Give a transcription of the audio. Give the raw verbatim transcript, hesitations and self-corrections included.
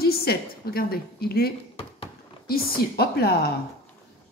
dix-sept. Regardez, il est ici. Hop là.